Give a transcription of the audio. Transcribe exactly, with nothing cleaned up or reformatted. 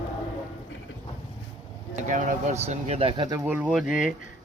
Camera পার্সনকে দেখাতে বলবো যে।